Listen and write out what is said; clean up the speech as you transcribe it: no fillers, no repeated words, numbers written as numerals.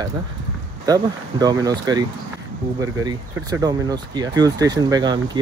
आया था तब डोमिनोज करी, ऊबर करी, फिर से डोमिनोज किया, फ्यूल स्टेशन पे काम किया।